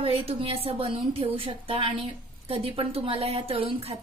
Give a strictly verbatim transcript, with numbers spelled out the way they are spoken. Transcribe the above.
वेळी तुम्ही असं बनवून ठेवू शकता आणि कधी पण तुम्हाला ह्या तळून खाता.